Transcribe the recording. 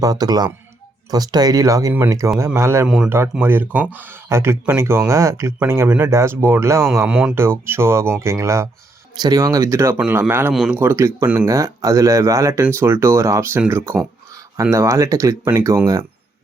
பார்த்துக்கலாம். First ID login பண்ணிக்கோங்க. மேலே 3 டாட் மாதிரி இருக்கும், அதை கிளிக் பண்ணிக்கோங்க. கிளிக் பண்ணிங்க அப்படின்னா டேஷ்போர்டில் அவங்க அமௌண்ட்டு ஷோ ஆகும், ஓகேங்களா? சரி வாங்க வித்ட்ரா பண்ணலாம். மேலே 3 கோடு கிளிக் பண்ணுங்கள். அதில் வேலெட்டுன்னு சொல்லிட்டு ஒரு ஆப்ஷன் இருக்கும். அந்த வேலெட்டை கிளிக் பண்ணிக்கோங்க.